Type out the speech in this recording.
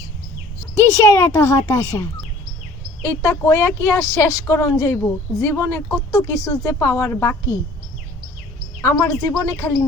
কিসের এত হতাশা? এটা কইয়া কি আর শেষ করন যাইব? জীবনে কত কিছু যে পাওয়ার বাকি। আমার জীবনে খালি।